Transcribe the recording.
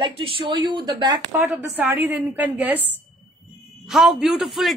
Like to show you the back part of the sari, then you can guess how beautiful it.